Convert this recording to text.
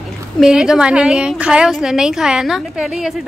मेरी तो मानी नहीं है। खाया उसने? नहीं खाया ना। पहले ही ऐसे।